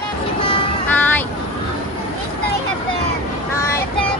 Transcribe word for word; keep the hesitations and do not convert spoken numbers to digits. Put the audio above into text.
はーい。はーい。